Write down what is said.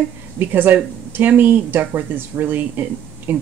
Because Tammy Duckworth is really